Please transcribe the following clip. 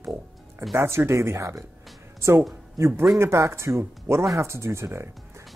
And that's your daily habit. So you bring it back to, what do I have to do today?